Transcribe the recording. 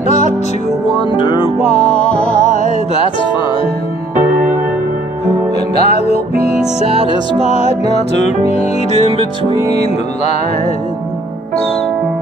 Not to wonder why, that's fine. And I will be satisfied not to read in between the lines.